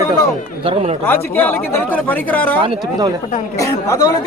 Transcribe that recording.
రాజకీయాలకి దళితులు పనికిరారా? పదవులకి.